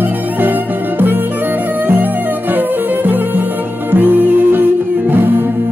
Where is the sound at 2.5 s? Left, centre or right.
Right.